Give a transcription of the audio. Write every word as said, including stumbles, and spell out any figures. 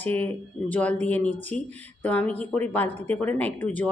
জল দিয়ে নিচ্ছি। তো আমি কি করি, বালতিতে করে না একটু জল।